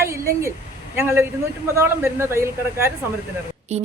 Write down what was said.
ഇല്ലെങ്കിൽ ഞങ്ങൾ 250ഓളം വരുന്ന തയ്യൽ കടക്കാർ സമരത്തിനിറങ്ങും.